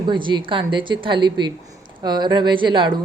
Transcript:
भजी, कांद्याचे थालीपीठ, रव्याचे लाडू.